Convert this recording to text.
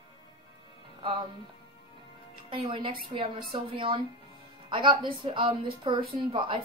Anyway, next we have my Sylveon. I got this person, but I